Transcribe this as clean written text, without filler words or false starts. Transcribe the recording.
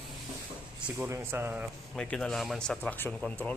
Siguro yung sa may kinalaman sa traction control.